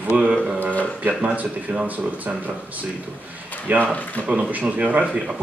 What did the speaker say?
В 15 фінансових центрах світу. Я, напевно, почну з географії, а